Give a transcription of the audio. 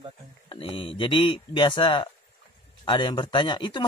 Nih, jadi biasa ada yang bertanya, itu.